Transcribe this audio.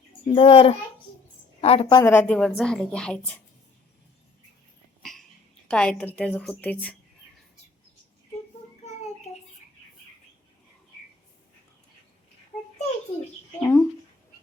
दर 8-15 दिवस झाले की हायच काय तर त्याचं होतेच. हं?